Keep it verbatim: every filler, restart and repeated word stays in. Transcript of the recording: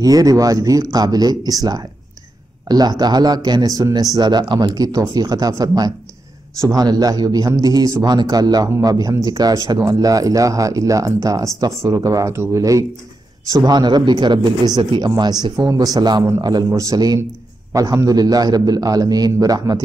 ये रिवाज भी काबिल इस्लाह है। अल्लाह ताला कहने सुनने से ज़्यादा अमल की तौफीक अता फ़रमाए। सुब्हान अल्लाहि व बिहम्दिही सुब्हानका अल्लाहुम्मा बिहम्दिका अशहदु अन ला इलाहा इल्ला अंता अस्तगफिरुका व अतूबु इलैक। सुब्हान रब्बिका रब्बिल इज्जति अम्मा यसिफून व सलामुन अलल मुरसलीन वल्हम्दुलिल्लाहि रब्बिल आलमीन। बिरहमति।